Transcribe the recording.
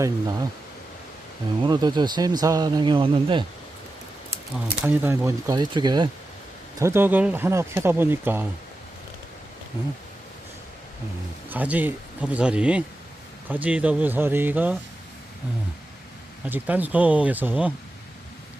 입니다. 오늘도 저 샘산행에 왔는데 다니다 보니까 이쪽에 더덕을 하나 캐다 보니까 가지 더부살이가 아직 땅속에서.